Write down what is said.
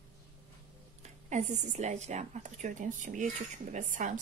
Əziz izləyicilərim, artıq gördüyünüz kimi yer kökümü və sarımsaq.